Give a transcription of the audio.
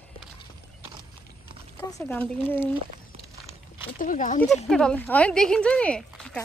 कहाँ छ घाम देखिन्छ? यत्रो घाम होइन, देखिन्छ नि।